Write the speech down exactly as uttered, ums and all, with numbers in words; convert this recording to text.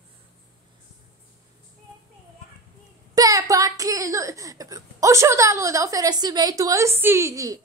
Peppa aqui no... O Show da Luna, oferecimento Ancine.